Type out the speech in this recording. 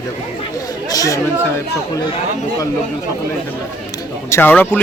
Chairman সাহেব সকলে, local লোকজন সকলে এখানে আছে তখন। শেওড়াফুলি।